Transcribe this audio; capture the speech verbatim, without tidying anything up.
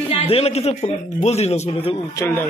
देखना कितना बोल दीजिए ना उसको, नहीं तो चल जाएगा।